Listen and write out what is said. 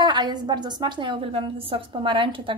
A jest bardzo smaczny, ja uwielbiam sok z pomarańczy,